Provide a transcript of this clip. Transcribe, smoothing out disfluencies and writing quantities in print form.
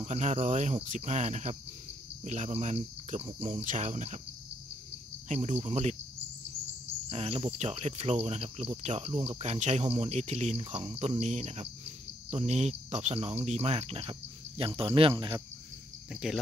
2565 นะครับ เวลาประมาณเกือบ6โมงเช้านะครับ ให้มาดูผลผลิต ระบบเจาะ Red Flow นะครับ ระบบเจาะร่วมกับการใช้ฮอร์โมนเอทิลีนของต้นนี้นะครับ ต้นนี้ตอบสนองดีมากนะครับ อย่างต่อเนื่องนะครับ สังเกต